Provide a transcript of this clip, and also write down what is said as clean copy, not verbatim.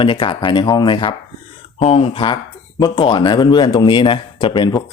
รยากาศภายในห้องนะครับ ห้องพักเมื่อก่อนนะเพื่อนๆตรงนี้นะจะเป็นพวก